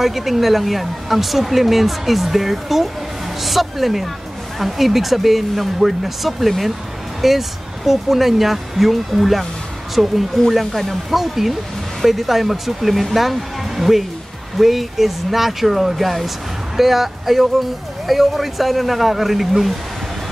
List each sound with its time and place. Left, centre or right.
0.0 s speech: centre